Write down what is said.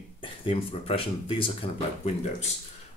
The impression these are kind of like windows.